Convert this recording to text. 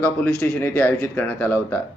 Police station येथे आयोजित करण्यात आला होता.